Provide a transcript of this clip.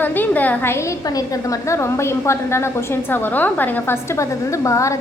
வந்து இந்த ஹைலைட் பண்ணியிருக்கிறது மட்டும் தான் ரொம்ப இம்பார்ட்டண்ட்டான கொஷின்ஸாக வரும். பாருங்கள், ஃபஸ்ட்டு பார்த்தது வந்து பாரத.